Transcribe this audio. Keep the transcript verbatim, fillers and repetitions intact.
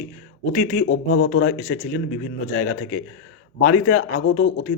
অতিথি অভ্যাগতরা এসেছিলেন বিভিন্ন জায়গা থেকে। বাড়িতে আগত অতিথি।